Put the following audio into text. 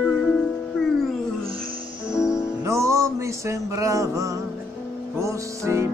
Non mi sembrava possibile.